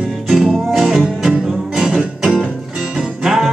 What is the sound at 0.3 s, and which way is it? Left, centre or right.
Music, centre.